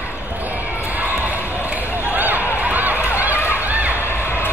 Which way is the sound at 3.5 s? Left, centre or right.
Right.